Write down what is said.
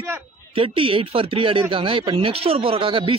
38 for 3 ஆடி இருக்காங்க. இப்போ next over போறதுக்காக பி.